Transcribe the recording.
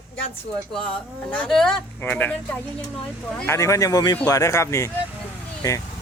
ย่านสวยกว่าอันนั้น เออ คนนั้นก็อายุยังน้อยกว่า อันนี้เพิ่นยังบ่มีผัวเด้อครับนี่ นี่